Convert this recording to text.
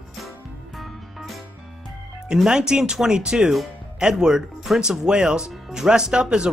In 1922, Edward, Prince of Wales, dressed up as a